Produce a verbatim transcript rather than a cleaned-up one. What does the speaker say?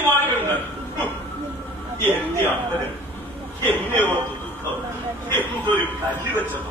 മാറിയിട്ടുണ്ട്. എന്റെ അപ്പന് എന്നെ ഓർത്ത് ദുഃഖം. എന്തൊരു കല്ല് വെച്ച.